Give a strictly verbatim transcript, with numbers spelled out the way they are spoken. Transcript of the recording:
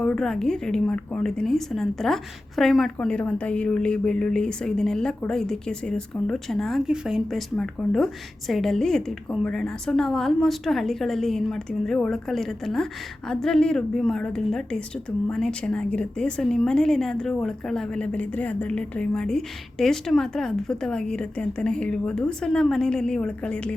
ಪೌಡ್ರಾಗಿ ready ಮಾಡ್ಕೊಂಡಿದ್ದೀನಿ. So ನಂತರ fry ಮಾಡ್ಕೊಂಡಿರುವಂಥ ಈರುಳ್ಳಿ, ಬೆಳ್ಳುಳ್ಳಿ, ಸೊ ಇದನ್ನೆಲ್ಲ ಕೂಡ ಇದಕ್ಕೆ ಸೇರಿಸ್ಕೊಂಡು ಚೆನ್ನಾಗಿ ಫೈನ್ ಪೇಸ್ಟ್ ಮಾಡಿಕೊಂಡು ಸೈಡಲ್ಲಿ ಎತ್ತಿಟ್ಕೊಂಬಿಡೋಣ. ಸೊ ನಾವು ಆಲ್ಮೋಸ್ಟ್ ಹಳ್ಳಿಗಳಲ್ಲಿ ಏನು ಮಾಡ್ತೀವಿ ಅಂದರೆ ಒಳಕಲ್ಲು ಇರುತ್ತಲ್ಲ, ಅದರಲ್ಲಿ ರುಬ್ಬಿ ಮಾಡೋದ್ರಿಂದ ಟೇಸ್ಟು ತುಂಬಾ ಚೆನ್ನಾಗಿರುತ್ತೆ. ಸೊ ನಿಮ್ಮ ಮನೇಲಿ ಏನಾದರೂ ಒಳಕಲ್ಲು ಅವೈಲೇಬಲ್ ಇದ್ದರೆ ಅದರಲ್ಲೇ ಟ್ರೈ ಮಾಡಿ, ಟೇಸ್ಟ್ ಮಾತ್ರ ಅದ್ಭುತವಾಗಿ ಇರುತ್ತೆ ಅಂತಲೇ ಹೇಳ್ಬೋದು. ಸೊ ನಮ್ಮ ಮನೇಲಿ ಒಳಕಲ್ಲು ಇರಲಿಲ್ಲ.